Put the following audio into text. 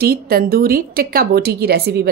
तंदूरी टिक्का बोटी की रेसिपी।